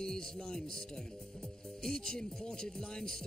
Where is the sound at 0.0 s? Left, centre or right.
Centre.